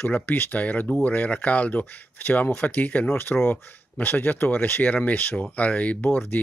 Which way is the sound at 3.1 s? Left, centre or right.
Left.